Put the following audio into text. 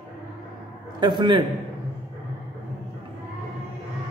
F net.